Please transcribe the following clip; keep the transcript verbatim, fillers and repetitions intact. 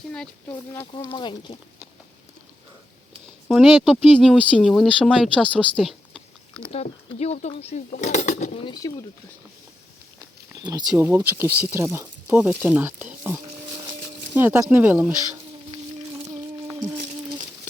Всі начебто однаково маленькі. Вони то пізні осінні, вони ще мають час рости. Та діло в тому, що їх багато, вони всі будуть рости. Оці вовчики всі треба повитинати. О. Ні, так не виломиш.